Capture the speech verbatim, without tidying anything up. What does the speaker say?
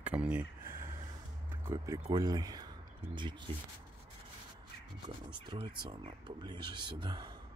Камней. Такой прикольный, дикий. Ну-ка, настроится она поближе сюда.